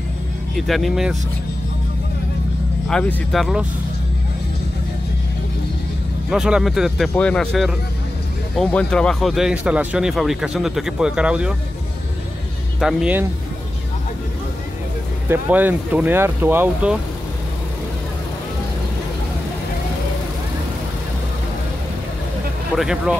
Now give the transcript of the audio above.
Y te animes a visitarlos. No solamente te pueden hacer un buen trabajo de instalación y fabricación de tu equipo de car audio, también te pueden tunear tu auto. Por ejemplo,